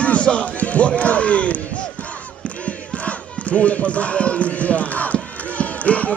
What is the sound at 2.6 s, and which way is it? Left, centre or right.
Battle cry, left.